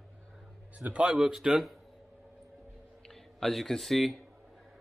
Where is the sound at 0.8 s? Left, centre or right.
Right.